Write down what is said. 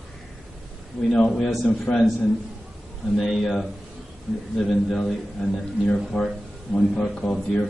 We know we have some friends and they live in Delhi and near a park, one park called Deer